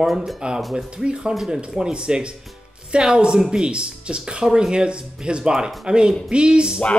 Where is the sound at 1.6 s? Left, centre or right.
Right.